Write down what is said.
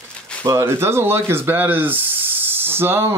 But it doesn't look as bad as some